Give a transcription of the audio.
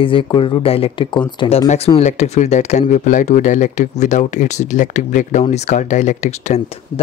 Is equal to dielectric constant. The maximum electric field that can be applied to a dielectric without its electric breakdown is called dielectric strength. The